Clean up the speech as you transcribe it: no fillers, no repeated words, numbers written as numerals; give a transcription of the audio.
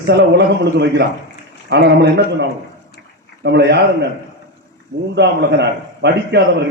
சில உலகம் முழுக்க வைக்கிறான். ஆனா நம்மளை என்ன சொன்னாலும், நம்மளை யார் என்ன மூன்றாம் உலக நாடு, படிக்காதவர்கள்.